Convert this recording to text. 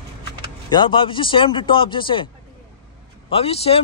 यार भाभी जी same ditto आप जैसे, भाभी जी सेम।